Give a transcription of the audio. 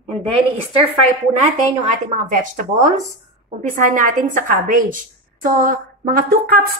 And then, i-stir fry po natin yung ating mga vegetables. Umpisahan natin sa cabbage. So, mga 2 cups.